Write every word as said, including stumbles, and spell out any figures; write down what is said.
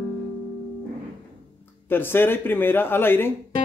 Tercera y primera al aire.